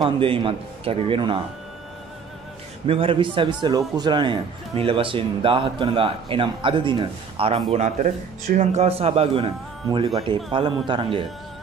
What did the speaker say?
පන්දු යැවීමත් කැපී පෙනුණා. මෙවර 2020 ලෝක කුසලානය නිල වශයෙන් 17 වනදා එනම් අද දින ආරම්භ වන අතර ශ්‍රී ලංකාව සහභාගී වන මූලික වටේ පළමු තරඟය.